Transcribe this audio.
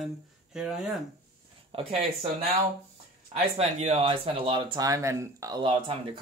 And here I am. Okay, so now I spend a lot of time in your